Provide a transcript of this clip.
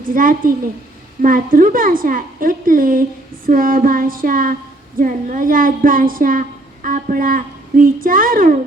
ગુજરાતીને. માતૃભાષા એટલે સ્વભાષા, જન્મજાત ભાષા, આપણા વિચારો.